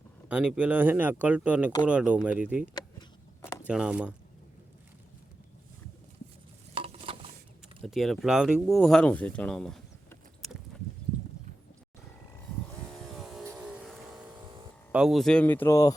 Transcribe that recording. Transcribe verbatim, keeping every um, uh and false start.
આની પહેલાં છે ને આ કલ્ટો અને કોરાડો મારી હતી ચણામાં. અત્યારે ફ્લાવરિંગ બહુ સારું છે ચણામાં. આવું છે મિત્રો.